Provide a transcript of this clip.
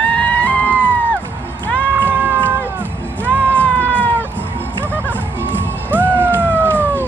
Yes! Yes! Woo!